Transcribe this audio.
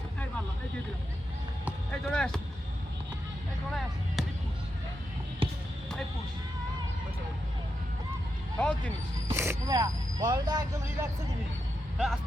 এই মারলাম, এই দিয়ে দিলাম, এই দৌড়ে আস, এই দৌড়ে আস, এই পুশ, এই পুশ, সহজ জিনিস। বলটা একদম রিল্যাক্সে দিবি।